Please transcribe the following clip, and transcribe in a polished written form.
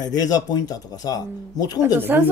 レーザーポインターとかさ、持ち込んでんだよ。